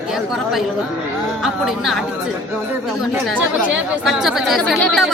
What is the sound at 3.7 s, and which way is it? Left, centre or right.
Speech, centre.